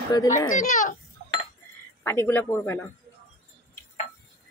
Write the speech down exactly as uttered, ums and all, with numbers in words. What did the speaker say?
করে দিলে পাটিগুলো পড়বে না।